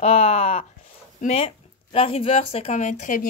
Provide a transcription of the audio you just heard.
Ah! Mais la reverse est quand même très bien.